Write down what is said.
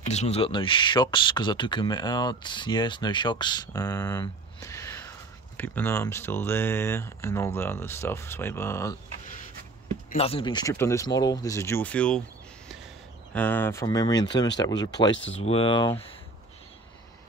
This one's got no shocks because I took them out. Yes, no shocks. Pitman arm still there and all the other stuff. Sway bar. Nothing's been stripped on this model. This is dual fuel. From memory, and thermostat was replaced as well.